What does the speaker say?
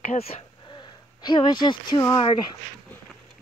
Because it was just too hard.